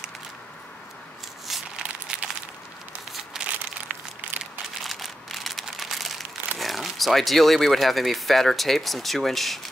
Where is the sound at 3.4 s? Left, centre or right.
Right.